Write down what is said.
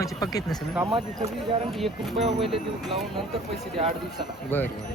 पक्केत ना सगळे? कामाची सगळी गॅरंटी. 1 रुपया पहिले देऊ लावून नंतर पैसे द्या 8 दिवसाला. बरं.